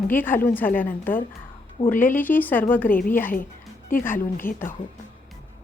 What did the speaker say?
वांगी घालून झाल्यानंतर उरलेली जी सर्व ग्रेव्ही आहे ती घालून घेत आहोत.